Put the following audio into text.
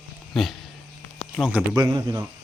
นี่ ลองขึ้นไปเบิ่งนะพี่น้อง